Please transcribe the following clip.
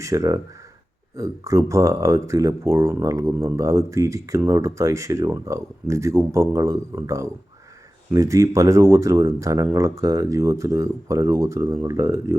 ഈശ്വര കൃപ ആ വ്യക്തിയിൽ എപ്പോഴും നൽകുന്നുണ്ട്. ആ വ്യക്തി ഇരിക്കുന്നിടത്ത് ഐശ്വര്യം ഉണ്ടാകും, നിധികുംഭങ്ങൾ ഉണ്ടാകും. നിധി പല രൂപത്തിൽ വരും. ധനങ്ങളൊക്കെ ജീവിതത്തിൽ പല രൂപത്തിൽ നിങ്ങളുടെ ജീവിതത്തിൽ.